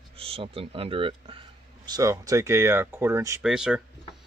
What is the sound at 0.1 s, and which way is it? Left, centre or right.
Speech, right.